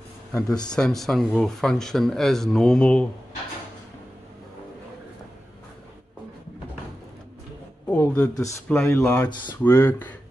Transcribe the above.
And the Samsung will function as normal. All the display lights work.